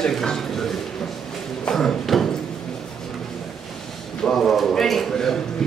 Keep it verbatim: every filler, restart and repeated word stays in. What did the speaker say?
वाह वाह वाह। Ready.